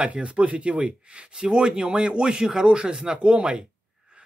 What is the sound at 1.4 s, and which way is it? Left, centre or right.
Speech, right.